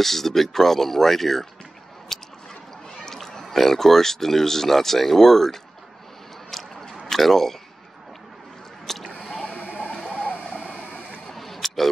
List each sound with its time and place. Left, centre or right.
0.0 s speech: centre
2.1 s squish: centre
3.1 s speech: centre
6.5 s biting: centre
7.1 s speech: centre
8.9 s a sound: centre
9.2 s squish: left
9.6 s a sound: right
10.8 s printer: right
11.3 s a sound: centre